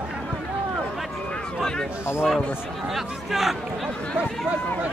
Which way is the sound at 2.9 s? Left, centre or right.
Centre.